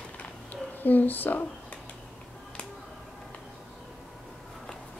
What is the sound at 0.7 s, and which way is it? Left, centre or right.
Speech, left.